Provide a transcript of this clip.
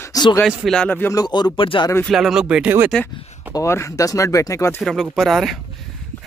So guys फिलहाल अभी हम लोग और ऊपर जा रहे हैं। फिलहाल हम लोग बैठे हुए थे और 10 मिनट बैठने के बाद फिर हम लोग ऊपर आ रहे हैं।